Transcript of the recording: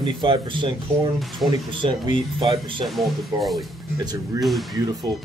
75% corn, 20% wheat, 5% malted barley. It's a really beautiful,